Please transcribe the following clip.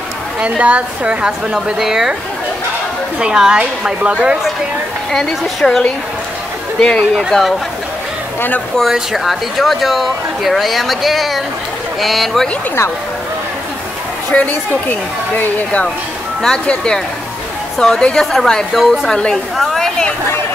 And that's her husband over there. Say hi, my bloggers. And this is Shirley. There you go. And of course, your Ate Jojo. Here I am again. And we're eating now. Shirley is cooking. There you go. Not yet there. So they just arrived. Those are late.